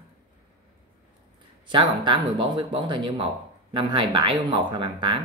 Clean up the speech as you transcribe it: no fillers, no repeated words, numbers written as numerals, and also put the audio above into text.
6 cộng 8 14, viết 4 ta nhớ 1. 5 2 7 1 là bằng 8.